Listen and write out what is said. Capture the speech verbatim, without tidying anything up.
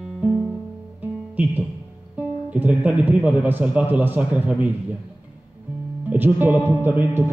Tito, che trent'anni prima aveva salvato la Sacra Famiglia, è giunto all'appuntamento.